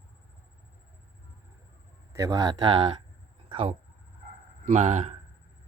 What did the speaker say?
แต่ว่าถ้าเข้า มา